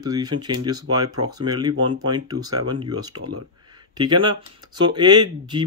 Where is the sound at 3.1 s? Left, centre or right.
Right.